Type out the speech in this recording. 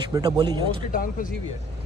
बेटा बोली जाओ। उसकी टांग फंसी हुई है।